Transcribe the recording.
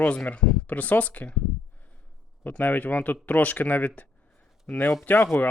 Розмір присоски. От навіть вона тут трошки навіть не обтягує.